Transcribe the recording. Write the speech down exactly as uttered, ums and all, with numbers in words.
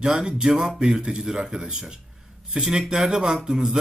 Yani cevap belirtecidir arkadaşlar. Seçeneklerde baktığımızda.